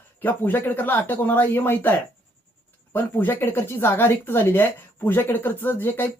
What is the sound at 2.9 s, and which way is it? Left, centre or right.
Speech, left.